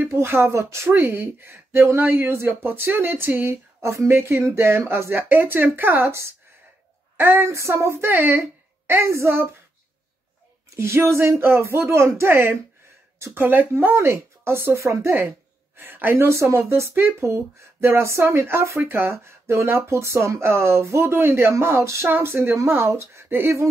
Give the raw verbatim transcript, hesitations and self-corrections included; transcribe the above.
People have a tree, they will not use the opportunity of making them as their A T M cards, and some of them ends up using uh, voodoo on them to collect money also from them. I know some of those people, there are some in Africa, they will now put some uh, voodoo in their mouth, shams in their mouth. They even